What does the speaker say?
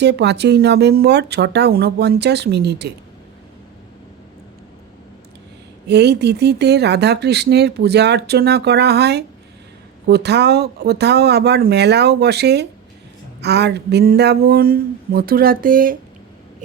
5ই November 6টা 49 মিনিটে। এই তিথিতে রাধাকৃষ্ণের পূজা অর্চনা করা হয়। কোথাও কোথাও আবার মেলাও বসে। আর বৃন্দাবন মথুরাতে।